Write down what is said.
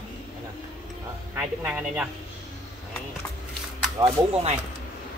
Đây nè. Đó, hai chức năng anh em nha. Đấy. Rồi bốn con này.